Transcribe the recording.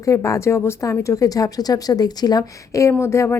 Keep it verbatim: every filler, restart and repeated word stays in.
বাজে অবস্থা, আমি চোখে ঝাপসা ঝাপসা দেখছিলাম। এর মধ্যে আবার।